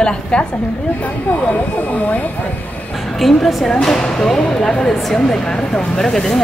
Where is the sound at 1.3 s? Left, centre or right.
Left.